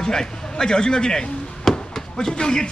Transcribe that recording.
起来，啊，食蚵较紧来，我手少。